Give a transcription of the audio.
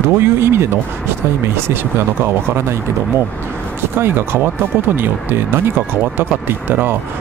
どういう意味での非対面非接触なのかはわからないけども、機械が変わったことによって何か変わったかって言ったら、